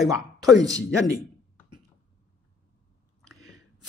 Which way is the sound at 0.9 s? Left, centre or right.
Centre.